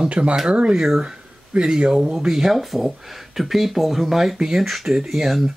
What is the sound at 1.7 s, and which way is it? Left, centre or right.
Speech, right.